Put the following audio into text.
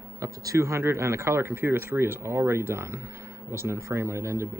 Up to 200, and the Color Computer 3 is already done. It wasn't in frame when it ended, but